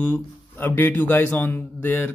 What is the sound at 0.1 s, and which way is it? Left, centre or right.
Speech, left.